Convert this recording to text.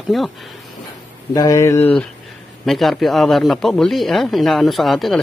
Nyo. Dahil may curfew hour na po muli, ha? Inaano sa atin, alas